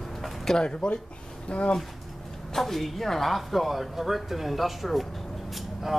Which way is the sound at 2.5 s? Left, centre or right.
Centre.